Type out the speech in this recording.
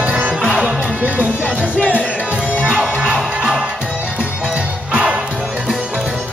大家放旋转一下，谢谢。